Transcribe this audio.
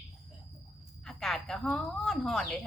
อากาศก็ฮ้อนฮ้อนเด้